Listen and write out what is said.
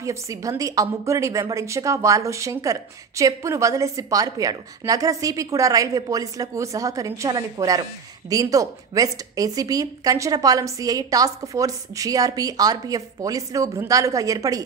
సిబ్బంది ఆ ముగ్గురిని వెంబడించగా వారిలో శంకర్ చెప్పును వదిలేసి పారిపోయాడు. నగర సిపి కూడా రైల్వే పోలీసులకు సహకరించాలని కోరారు. దీంతో west ACP, Kancharapalem CI, task force, GRP, RPF పోలీసులు బృందాలుగా ఏర్పడి